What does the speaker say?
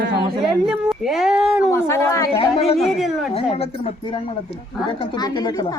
ಎಲ್ಲಿ ಏನು ನೀರಿಲ್ಲ ನೋಡಿ. ಹೆಂಗ್ ಮಾಡತ್ತೀರಿ ಮತ್ತೆ? ನೀರ್ ಹೆಂಗ್ ಮಾಡತ್ತೀರಿ? ಕುಡಿಯಕ್ಕಂತೂ ಬೇಕೇ ಬೇಕಲ್ಲ.